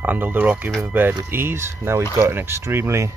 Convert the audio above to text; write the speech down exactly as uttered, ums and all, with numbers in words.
Handled the rocky riverbed with ease. Now we've got an extremely